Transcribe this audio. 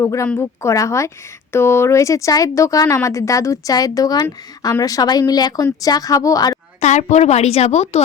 Programme বুক করা হয়। তো রয়েছে চায়ের দোকান, আমাদের দাদুর চায়ের দোকান। আমরা সবাই মিলে এখন চা খাবো আর তারপর বাড়ি যাব। তো।